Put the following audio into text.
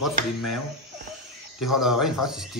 Godt for din mave. Det holder rent faktisk.